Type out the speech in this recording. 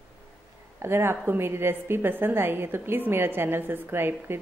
अगर आपको मेरी रेसिपी पसंद आई है तो प्लीज़ मेरा चैनल सब्सक्राइब करिए।